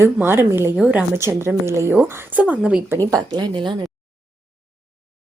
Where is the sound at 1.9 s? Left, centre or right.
Right.